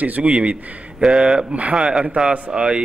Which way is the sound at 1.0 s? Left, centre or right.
Right.